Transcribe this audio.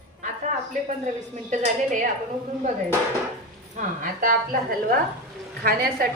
आता आपले 15-20 मिनटं झालेले आहे, आपण उघडून बघायचं. हां, आता आपला हलवा खाण्यासाठी.